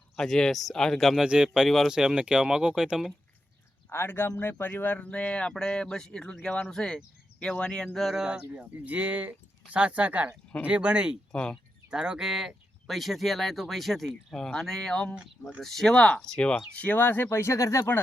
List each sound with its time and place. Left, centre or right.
0.2 s speech: centre
1.2 s speech: centre
3.9 s speech: left; by 8.2 s centre
8.2 s speech: centre
11.3 s speech: centre
11.9 s speech: centre; by 17.2 s left
17.2 s speech: left